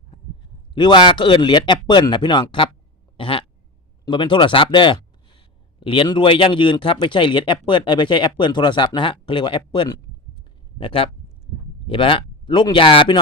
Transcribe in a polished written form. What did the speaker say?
หรือว่าก็เอิ้นเหรียญแอปเปิลนะพี่น้องครับนะฮะ มันเป็นโทรศัพท์เด้อ เหรียญรวยยั่งยืนครับไม่ใช่เหรียญแอปเปิลไม่ใช่แอปเปิลโทรศัพท์นะฮะเขาเรียกว่าแอปเปิล นะครับ เห็นไหมฮะลงยาพี่น้อง